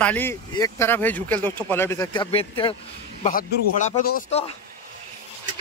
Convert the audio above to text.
Trolley एक तरफ है झुकेल दोस्तों, पलट सकते हैं। अब बैठते बहादुर घोड़ा पे दोस्तों।